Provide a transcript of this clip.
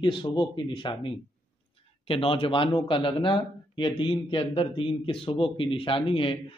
की सुबह की निशानी, कि नौजवानों का लगना ये दीन के अंदर दीन की सुबह की निशानी है।